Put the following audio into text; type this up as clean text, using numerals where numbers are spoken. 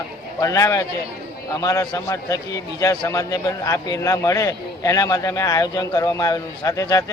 પરણાવ્યા છે. અમારા સમાજ થકી બીજા સમાજને પણ આ પ્રેરણા મળે એના માટે અમે આયોજન કરવામાં આવેલું. સાથે સાથે.